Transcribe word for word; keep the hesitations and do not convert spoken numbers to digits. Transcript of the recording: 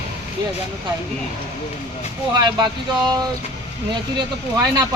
બે હજારનું થાય. પોહાય, બાકી તો નેચુરે તો પોહાય ના.